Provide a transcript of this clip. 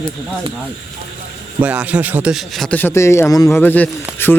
ভাই আসার সাথে সাথে সাথে এমনভাবে যে শুরু।